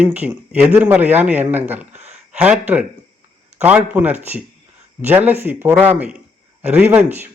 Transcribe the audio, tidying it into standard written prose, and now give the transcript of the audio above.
Thinking எதிர்மறையான எண்ணங்கள், hatred காழ்ப்புணர்ச்சி, ஜெலசி பொறாமை, ரிவெஞ்ச்.